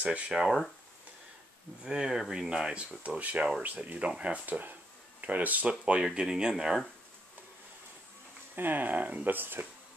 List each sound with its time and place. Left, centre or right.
0.0 s speech: right
1.9 s speech: centre
3.2 s speech: right
5.7 s speech: right
6.2 s speech: centre
8.5 s speech: right